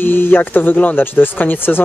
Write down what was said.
Jak to wygląda? Czy to jest koniec sezonu?